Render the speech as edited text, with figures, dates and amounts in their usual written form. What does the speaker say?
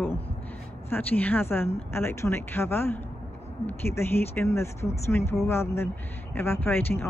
It actually has an electronic cover to keep the heat in the swimming pool rather than evaporating.